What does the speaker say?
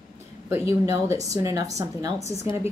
But you know that soon enough something else is going to be